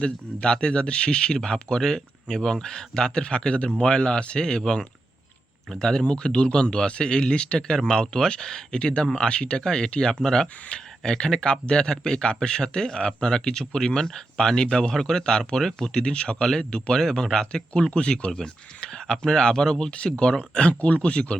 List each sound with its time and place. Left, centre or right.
0.0 s speech: left
15.9 s speech: left